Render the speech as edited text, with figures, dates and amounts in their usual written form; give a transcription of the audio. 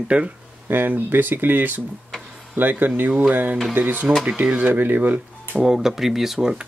And basically it's like a new and there is no details available about the previous work.